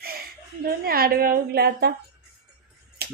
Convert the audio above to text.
दोन्ही आडव्या उगल्या आता.